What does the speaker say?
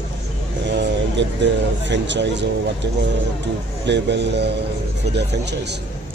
Get the franchise or whatever to play well for their franchise.